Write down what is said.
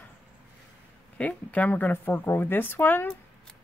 Okay, again, we're going to forego this one.